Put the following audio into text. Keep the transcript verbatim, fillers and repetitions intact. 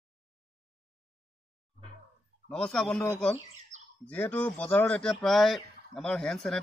নমস্কাৰ বন্ধুসকল, যিহেতু বজাৰত এতিয়া প্ৰায় আমাৰ হেণ্ড চেনিটাইজাৰ।